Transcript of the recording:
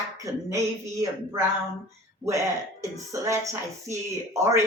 And navy and brown, where in Solette I see orange.